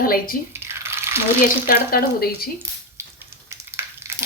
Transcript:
घालायची. मोहरी अशी तडतड होऊ द्यायची.